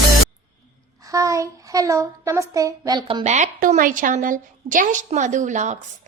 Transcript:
Hi, hello, నమస్తే. Welcome back to my channel just Madhu vlogs.